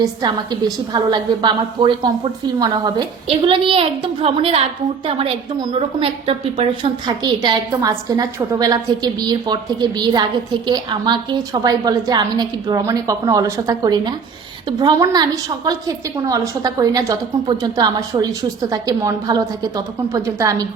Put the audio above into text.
ড্রেসটা আমাকে বেশি ভালো লাগবে বা আমার পরে কমফোর্ট ফিল মনে হবে। এগুলো নিয়ে একদম ভ্রমণের আগ মুহূর্তে আমার একদম অন্যরকম একটা প্রিপারেশন থাকে। এটা একদম আজকে না, ছোটবেলা থেকে, বিয়ের পর থেকে, বিয়ের আগে থেকে আমাকে সবাই বলে যে আমি নাকি ভ্রমণে কখনো অলসতা করি না। তো ভ্রমণ না, আমি সকল ক্ষেত্রে কোনো অলসতা করি না। যতক্ষণ পর্যন্ত আমার শরীর সুস্থ থাকে, মন ভালো থাকে, ততক্ষণ পর্যন্ত আমি।